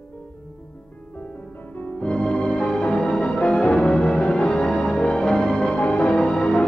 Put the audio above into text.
(no speech)